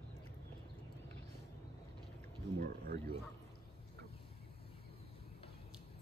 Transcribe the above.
No more arguing.